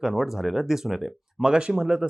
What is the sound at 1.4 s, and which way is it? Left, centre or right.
Speech, centre.